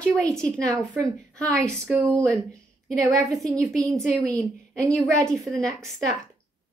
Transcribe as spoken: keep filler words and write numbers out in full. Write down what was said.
Graduated now from high school and, you know, everything you've been doing, and you're ready for the next step.